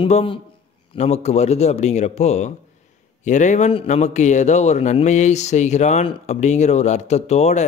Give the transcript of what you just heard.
துன்பம் நமக்கு வருது அப்படிங்கிறப்போ இறைவன் நமக்கு ஏதோ ஒரு நன்மையை செய்கிறான் அப்படிங்கிற ஒரு அர்த்தத்தோடு.